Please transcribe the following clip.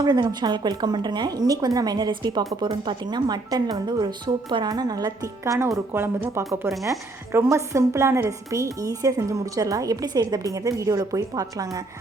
மிருதங்கம் சேனலுக்கு welcome பண்ணுறேங்க. இன்றைக்கி வந்து நம்ம என்ன ரெசிபி பார்க்க போகிறோம்னு பார்த்தீங்கன்னா, மட்டனில் வந்து ஒரு சூப்பரான நல்லா திக்கான ஒரு குழம்பு தான் பார்க்க போகிறோங்க. ரொம்ப சிம்பிளான ரெசிபி, ஈஸியாக செஞ்சு முடிச்சிடலாம். எப்படி செய்கிறது அப்படிங்கிறத வீடியோவில் போய் பார்க்கலாங்க.